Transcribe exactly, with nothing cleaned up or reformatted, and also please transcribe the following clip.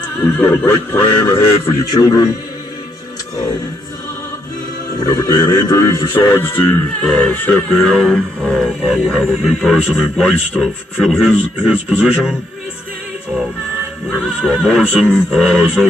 We've got a great plan ahead for your children. Um, whenever Dan Andrews decides to uh, step down, uh, I will have a new person in place to fill his, his position. Um, whenever Scott Morrison uh, is no